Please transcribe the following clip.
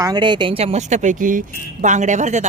बांगड्या आहे त्यांच्या, मस्तपैकी बांगड्या भरतात.